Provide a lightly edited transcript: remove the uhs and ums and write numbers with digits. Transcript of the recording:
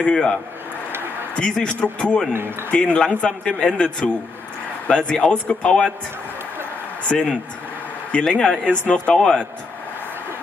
Höher. Diese Strukturen gehen langsam dem Ende zu, weil sie ausgepowert sind. Je länger es noch dauert,